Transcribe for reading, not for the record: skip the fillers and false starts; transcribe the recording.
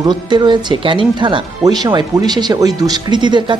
দূরত্বে রয়েছে ক্যানিং থানা। ওই সময় পুলিশ এসে ওই দুষ্কৃতীদের কাছ